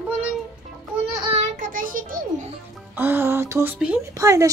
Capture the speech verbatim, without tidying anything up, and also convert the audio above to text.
Bunun, bunun arkadaşı değil mi? Aa, Tosbih'i mi paylaş?